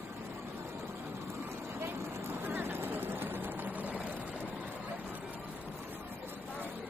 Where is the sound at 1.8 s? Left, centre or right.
Right.